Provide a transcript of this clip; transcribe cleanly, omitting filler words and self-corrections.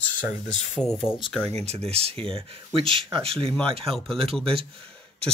So there's 4 volts going into this here, which actually might help a little bit to